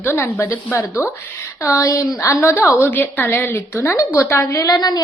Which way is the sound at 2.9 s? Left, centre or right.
Left.